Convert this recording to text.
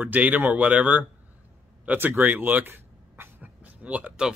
Or datum or whatever. That's a great look. What the